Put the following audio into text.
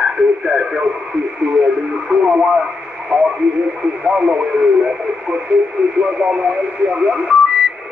Une station qui s'est signalée pour moi, on dirait que c'est Jean-Noël. Est-ce possible que c'est toi, Jean-Noël, qui revient?